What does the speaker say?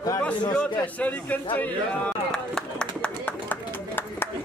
Io te seri.